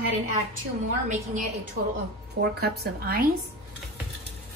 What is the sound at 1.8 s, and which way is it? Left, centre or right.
A woman's voice, right.